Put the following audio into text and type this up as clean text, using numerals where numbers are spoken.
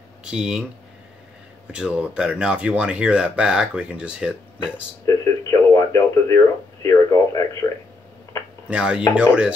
Keying, which is a little bit better. Now, if you want to hear that back, we can just hit this. This is Kilowatt Delta 0, Sierra Golf X-ray. Now, you notice